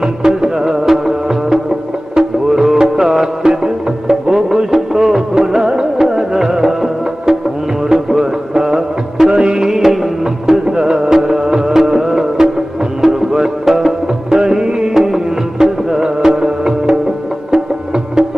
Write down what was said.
انتظارا۔ برو قاصد بگوش تو گلارا، عمر گوستا تئی انتظارا، عمر گوستا تئی انتظارا۔